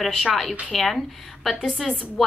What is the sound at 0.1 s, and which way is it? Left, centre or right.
A woman's voice, centre.